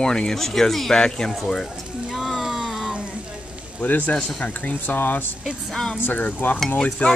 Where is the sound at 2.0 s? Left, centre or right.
Centre.